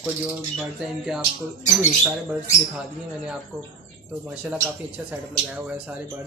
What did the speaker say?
को जो बर्ड्स हैं इनके आपको सारे बर्ड्स दिखा दिए मैंने आपको। तो माशाल्लाह काफ़ी अच्छा सेटअप लगाया हुआ है सारे बर्ड्स।